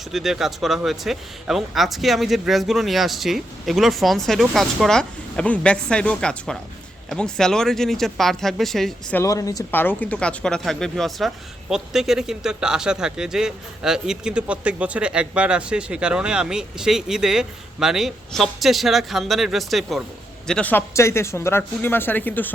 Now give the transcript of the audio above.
সুতি দিয়ে কাজ করা হয়েছে। এবং আজকে আমি যে ড্রেসগুলো নিয়ে আসছি এগুলোর ফ্রন্ট সাইডেও কাজ করা এবং ব্যাক সাইডেও কাজ করা, এবং সালোয়ারের যে নিচের পাড় থাকবে সেই সালোয়ারের নিচের পাড়েও কিন্তু কাজ করা থাকবে। ভিউয়ার্সরা, প্রত্যেকেরই কিন্তু একটা আশা থাকে যে ঈদ কিন্তু প্রত্যেক বছরে একবার আসে, সেই কারণে আমি সেই ঈদে মানে সবচেয়ে সেরা খানদানের ড্রেসটাই পরবো, যেটা সবচাইতে সুন্দর। আর পূর্ণিমা শাড়ি কিন্তু।